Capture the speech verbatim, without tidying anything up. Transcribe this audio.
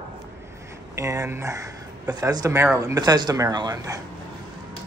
In Bethesda, Maryland. Bethesda, Maryland.